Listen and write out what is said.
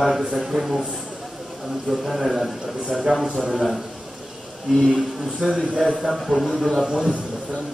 Para que saquemos a Michoacán adelante, para que salgamos adelante. Y ustedes ya están poniendo la muestra, están